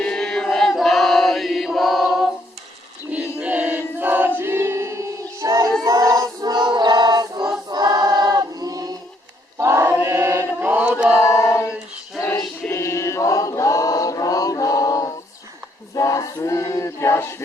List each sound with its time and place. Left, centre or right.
0.0 s chant: centre
3.1 s choir: centre; by 9.0 s right
9.6 s chant: right; by 11.2 s centre
11.2 s a sound: left
12.6 s choir: left
16.0 s a sound: left